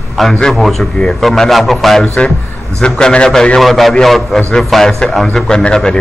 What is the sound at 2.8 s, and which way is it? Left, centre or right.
A man's voice, centre.